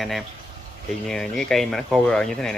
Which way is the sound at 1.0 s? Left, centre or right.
Centre.